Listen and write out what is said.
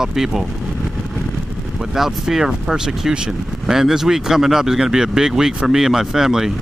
people without fear of persecution. Man, this week coming up is going to be a big week for me and my family.